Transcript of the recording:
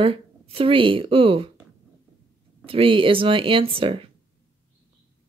3. Ooh, 3 is my answer.